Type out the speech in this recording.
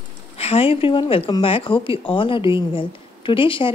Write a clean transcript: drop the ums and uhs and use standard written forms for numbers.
Hi everyone, welcome back. Hope you all are doing well. Today sharing